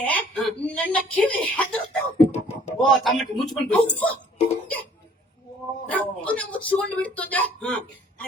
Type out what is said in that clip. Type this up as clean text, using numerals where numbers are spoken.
ನನ್ನ ಕಿವಿ ಹೆದರ್ತಾವ. ಓ, ತಮ್ಮಟಿ ಮುಚ್ಕೊಂಡು ಬಿಡ್ತು. ಅವ್ವ, ರಪ್ಪನೆ ಮುಚ್ಕೊಂಡು ಬಿಡ್ತದೆ.